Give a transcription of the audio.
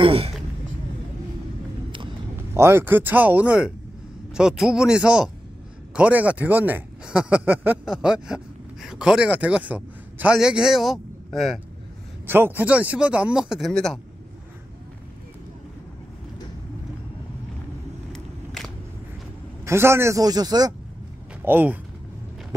아니, 그 차 오늘 저 두 분이서 거래가 되겠네. 거래가 되겠어. 잘 얘기해요. 예. 저 구전 10호도 안 먹어도 됩니다. 부산에서 오셨어요? 어우.